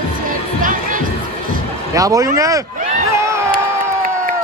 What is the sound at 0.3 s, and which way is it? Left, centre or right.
Music, right.